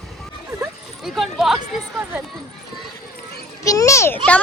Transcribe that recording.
ఇదిగోండి, బాక్స్ తీసుకొని వెళ్తుంది. పిన్ని.